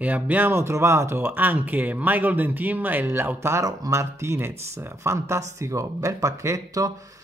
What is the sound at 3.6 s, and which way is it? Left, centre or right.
Speech, right.